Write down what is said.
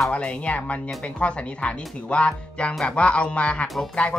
อะไรเงี้ยมันยังเป็นข้อสันนิษฐานที่ถือว่ายังแบบว่าเอามาหักลบได้